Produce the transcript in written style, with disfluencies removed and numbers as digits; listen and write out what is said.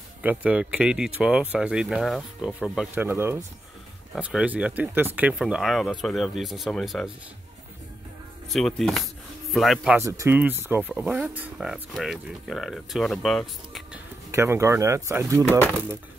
Got the KD12, size 8.5. Go for $1.10 of those. That's crazy. I think this came from the aisle. That's why they have these in so many sizes. Let's see what these Flightposite 2s go for. What? That's crazy. Get out of here. 200 bucks. Kevin Garnett's. I do love the look.